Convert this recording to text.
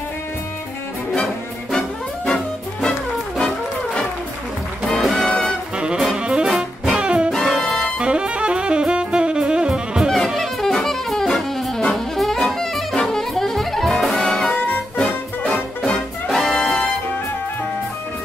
(no speech)